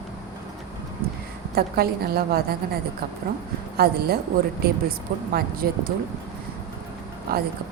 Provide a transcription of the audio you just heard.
தக்காளி நல்லா வதங்கினதுக்கப்புறம் அதில் 1 டேபிள் ஸ்பூன் மஞ்சத்தூள், அதுக்கு.